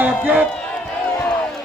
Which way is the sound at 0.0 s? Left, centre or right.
Right.